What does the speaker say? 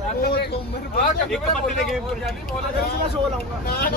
एक पत्ते दे गेम पर।